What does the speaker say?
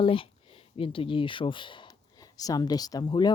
Він тоді йшов сам десь там гуляв.